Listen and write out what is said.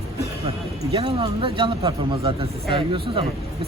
Genel anlamda canlı performans zaten siz sergiliyorsunuz ama.